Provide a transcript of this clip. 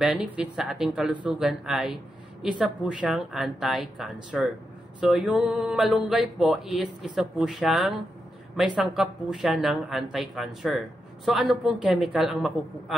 Benefit sa ating kalusugan ay isa po siyang anti-cancer. So yung malunggay po is isa po siyang may sangkap po siya ng anti-cancer. So ano pong chemical ang